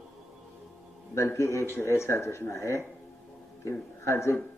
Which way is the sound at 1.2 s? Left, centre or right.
Left.